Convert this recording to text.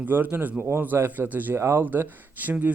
Gördünüz mü? 10 zayıflatıcıyı aldı. Şimdi.